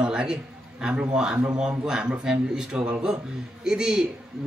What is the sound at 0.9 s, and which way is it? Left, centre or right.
A man's voice, centre.